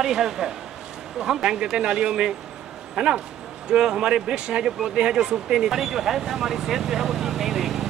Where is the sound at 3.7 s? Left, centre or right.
Centre.